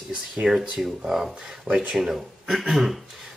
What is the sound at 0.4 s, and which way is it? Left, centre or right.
Speech, centre.